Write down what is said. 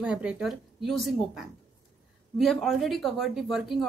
Vibrator using Opamp. We have already covered the working